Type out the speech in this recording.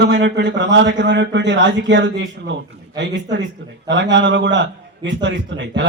ప్రమాదకరమైనటువంటి రాజకీయాలు దేశంలో ఉంటున్నాయి, అవి విస్తరిస్తున్నాయి. తెలంగాణలో కూడా విస్తరిస్తున్నాయి.